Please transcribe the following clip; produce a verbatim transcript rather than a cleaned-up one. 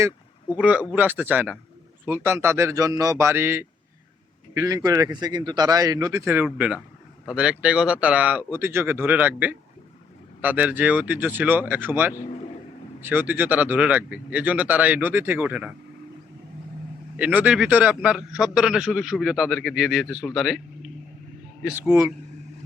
উপরে উপরে আসতে চায় না। সুলতান তাদের জন্য বাড়ি বিল্ডিং করে রেখেছে, কিন্তু তারা এই নদী ছেড়ে উঠবে না। তাদের একটাই কথা, তারা ঐতিহ্যকে ধরে রাখবে। তাদের যে ঐতিহ্য ছিল এক সময়, সে ঐতিহ্য তারা ধরে রাখবে। এই জন্য তারা এই নদী থেকে ওঠে না। এই নদীর ভিতরে আপনার সব ধরনের সুযোগ সুবিধা তাদেরকে দিয়ে দিয়েছে সুলতানে, স্কুল।